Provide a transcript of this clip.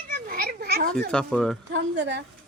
सीताफळ. थांब जरा.